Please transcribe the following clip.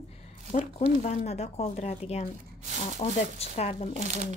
Bir kun vannada qoldiradigan odat chiqardim o'zimga.